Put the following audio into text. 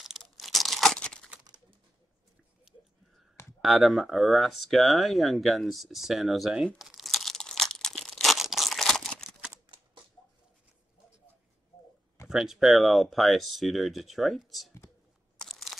Adam Raska, Young Guns, San Jose. French Parallel, Pius Suter, Detroit.